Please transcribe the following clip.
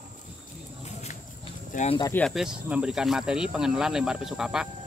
Dan tadi habis memberikan materi pengenalan lempar pisau kapak.